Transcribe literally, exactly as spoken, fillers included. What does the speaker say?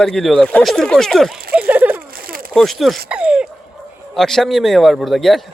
Geliyorlar. Koştur koştur. Koştur. Akşam yemeği var burada, gel.